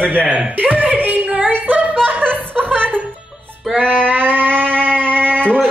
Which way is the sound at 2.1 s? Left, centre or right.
Right.